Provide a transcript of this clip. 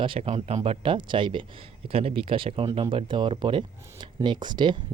Account নাম্বারটা চাইবে। এখানে বিকাশ অ্যাকাউন্ট নাম্বার দেওয়ার পরে নেক্সটে।